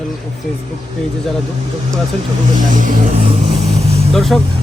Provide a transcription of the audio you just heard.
ও Facebook পেজে যারা যুক্ত আছেন সকলকে স্বাগত জানাচ্ছি। দর্শক,